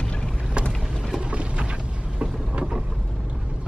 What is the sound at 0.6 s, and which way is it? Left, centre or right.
Boat, right.